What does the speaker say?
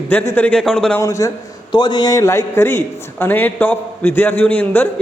વિદ્યાર્થી તરીકે એકાઉન્ટ બનાવવાનું છે, તો જ અહીંયા એ લાઇક કરી અને એ ટોપ વિદ્યાર્થીઓની અંદર.